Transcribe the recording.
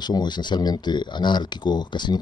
Somos esencialmente anárquicos, casi nunca.